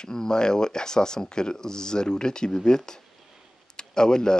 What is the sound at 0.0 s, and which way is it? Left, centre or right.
Speech, centre.